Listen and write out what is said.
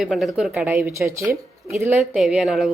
பண்ணுறதுக்கு ஒரு கடாய் வச்சாச்சு. இதில் தேவையான அளவு.